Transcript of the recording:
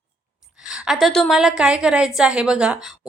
आता तुम्हाला काय करायचं आहे बघा.